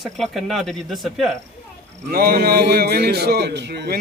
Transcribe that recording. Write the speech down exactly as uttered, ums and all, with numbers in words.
O'clock and now did he disappear? No, no, when, when he saw when.